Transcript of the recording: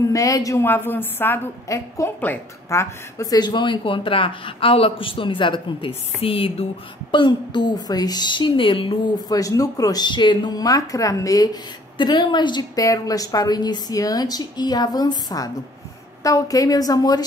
Médio, um avançado é completo, tá? Vocês vão encontrar aula customizada com tecido, pantufas, chinelufas, no crochê, no macramê, tramas de pérolas para o iniciante e avançado. Tá ok, meus amores?